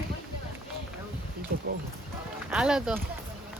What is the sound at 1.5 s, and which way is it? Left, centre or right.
Horse, right.